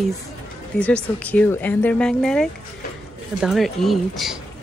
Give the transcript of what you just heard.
These are so cute and they're magnetic. $1 each.